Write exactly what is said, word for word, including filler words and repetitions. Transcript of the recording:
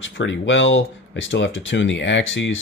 Pretty well. I still have to tune the axes.